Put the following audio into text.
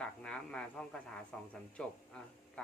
ตักน้ำมาท่องคาถาสองสามจบอ่ะ